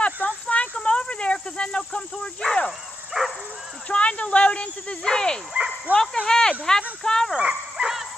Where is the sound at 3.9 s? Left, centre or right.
Left.